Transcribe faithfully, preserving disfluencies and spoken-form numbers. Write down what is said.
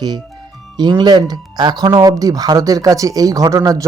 England এখনও অবধি ভারতের কাছে এই ঘটনার।